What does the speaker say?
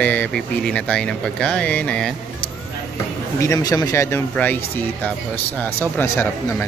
Eh, pipili na tayo ng pagkain. Ayan. Hindi naman siya masyadong pricey. Tapos, sobrang sarap naman.